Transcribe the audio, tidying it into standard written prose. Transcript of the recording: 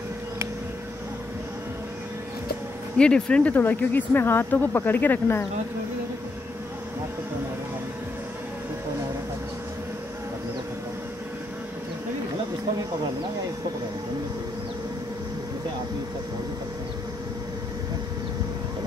ये डिफरेंट है थोड़ा, क्योंकि इसमें हाथों को पकड़ के रखना है। हाथ को तो मतलब इसको नहीं पकड़ लेना या इसको पकड़ लेना, दोनों में से एक। जैसे आप भी इच्छा छोड़ भी सकते हैं।